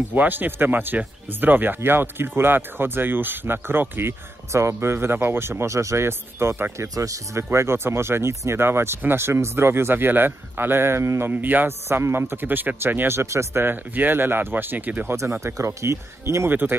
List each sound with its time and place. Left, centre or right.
0.1 s speech: right
7.5 s speech: right
15.4 s speech: right
16.4 s speech: right